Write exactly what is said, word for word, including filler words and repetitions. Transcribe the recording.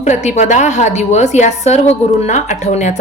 प्रतिपदा हा दिवस या सर्व गुरूंना आठवण्याचा.